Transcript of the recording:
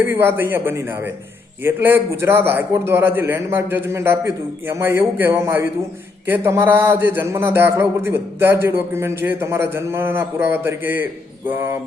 એવી વાત અહીંયા બનીને આવે. એટલે ગુજરાત હાઈકોર્ટ દ્વારા જે લેન્ડમાર્ક જજમેન્ટ આપ્યું હતું, એમાં એવું કહેવામાં આવ્યું હતું કે તમારા જે જન્મના દાખલા ઉપરથી બધા જ જે ડોક્યુમેન્ટ છે, તમારા જન્મના પુરાવા તરીકે.